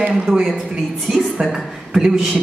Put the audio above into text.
Дуэт флейтисток Плющ.